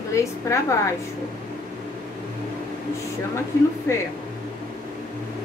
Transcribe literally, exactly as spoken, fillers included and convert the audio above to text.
Inglês pra baixo. E chama aqui no ferro.